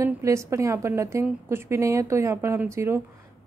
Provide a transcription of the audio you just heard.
Place पर यहाँ पर नथिंग, कुछ भी नहीं है, तो यहाँ पर हम 0।